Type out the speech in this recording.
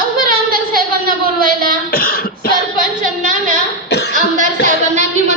बरं आमदार साहेबांना बोलवायला. सरपंचांना ना आमदार साहेबांना.